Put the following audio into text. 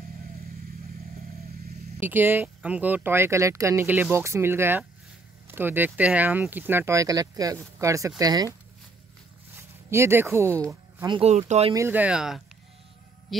ठीक है, हमको टॉय कलेक्ट करने के लिए बॉक्स मिल गया। तो देखते हैं हम कितना टॉय कलेक्ट कर सकते हैं। ये देखो, हमको टॉय मिल गया। ये।